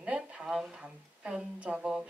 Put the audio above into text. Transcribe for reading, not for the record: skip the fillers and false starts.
다음 단편 작업.